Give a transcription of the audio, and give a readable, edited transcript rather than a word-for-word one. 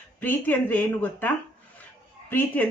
ಪ್ರೀತಿ ಅಂದರೆ ಏನು ಗೊತ್ತಾ? ಪ್ರೀತಿ.